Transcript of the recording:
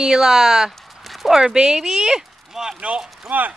Mila, poor baby. Come on, no, come on.